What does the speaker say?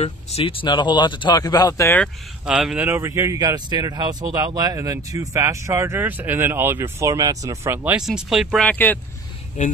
Seats, not a whole lot to talk about there. And then over here you got a standard household outlet and then two fast chargers, and then all of your floor mats and a front license plate bracket. And